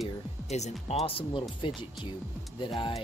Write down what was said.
Here is an awesome little fidget cube that I